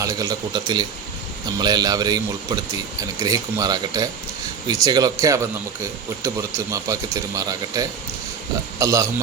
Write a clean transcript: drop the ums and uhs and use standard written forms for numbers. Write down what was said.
ആളുകളുടെ കൂട്ടത്തിൽ നമ്മളെ എല്ലാവരെയും ഉൾപ്പെടുത്തി അനുഗ്രഹിക്കുമാറാകട്ടെ. വീഴ്ചകളൊക്കെ അവൻ നമുക്ക് വിട്ടുപുറത്ത് മാപ്പാക്കി തരുമാറാകട്ടെ. അല്ലാഹുമ്മ.